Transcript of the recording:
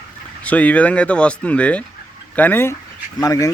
So ఈ విధంగా అయితే వస్తుంది. కానీ మనకి.